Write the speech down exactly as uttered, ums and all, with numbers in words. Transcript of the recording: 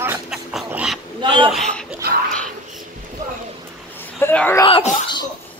No.